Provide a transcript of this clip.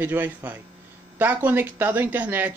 Rede Wi-Fi. Tá conectado à internet.